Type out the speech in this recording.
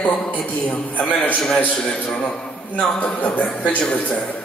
Ed io. A me non ci ho messo dentro, no? No. Vabbè, peggio per te.